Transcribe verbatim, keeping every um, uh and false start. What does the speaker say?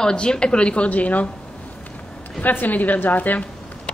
Oggi è quello di Corgeno, frazione di Vergiate.